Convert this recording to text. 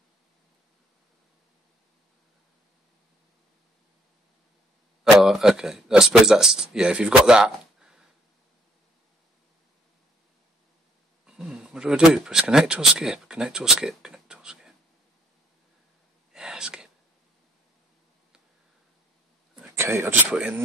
Oh, okay. I suppose that's, yeah, if you've got that. What do I do? Press connect or skip? Connect or skip? Connect or skip. Yeah, skip. Okay, I'll just put in